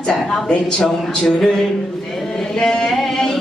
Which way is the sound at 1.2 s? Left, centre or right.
Centre.